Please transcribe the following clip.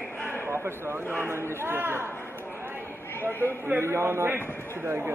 Baxırsan, ya mən işləyəcəm. İndi yana 2 dəqiqə.